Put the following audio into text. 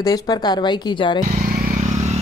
निर्देश पर कार्रवाई की जा रही।